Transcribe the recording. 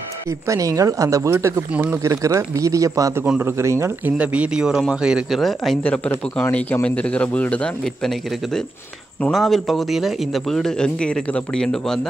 இப்போ நீங்கள் அந்த வீட்டுக்கு முன்னுக்கு இருக்கிற வீதியை பார்த்து கொண்டிருக்கிறீர்கள். இந்த வீதியோரமாக இருக்கிற ஐந்தரப்பிறப்பு காணிக்கு அமைந்திருக்கிற வீடு தான் விற்பனைக்கு இருக்குது. நுணாவில் பகுதியில் இந்த வீடு எங்கே இருக்குது அப்படி என்று பார்த்தா